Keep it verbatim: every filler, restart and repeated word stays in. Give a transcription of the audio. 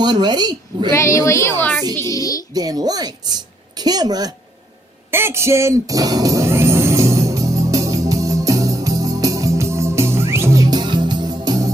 Ready? Ready when you are, C E. Then lights, camera, action!